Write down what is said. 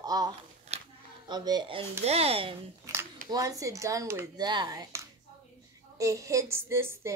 Off of it, and then once it's done with that, it hits this thing.